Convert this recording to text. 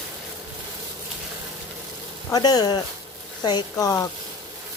ออเดอร์ไส้กรอก